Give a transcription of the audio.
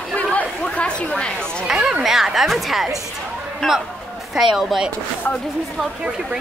Wait, what class do you go next? I have math. I have a test. I'm not fail, but. Oh, does Miss Love care if you bring?